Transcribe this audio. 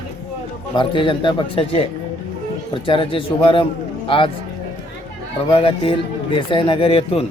भारतीय जनता पक्षाचे प्रचाराचे शुभारंभ आज प्रभागातील देसाईनगर येथून.